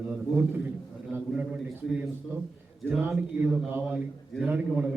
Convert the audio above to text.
Fourth film అంటే నాకు ఉన్నటువంటి ఎక్స్పీరియన్స్తో జనానికి ఏదో కావాలి, జనానికి మనం.